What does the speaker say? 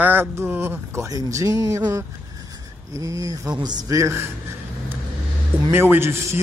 Correndinho. E vamos ver o meu edifício.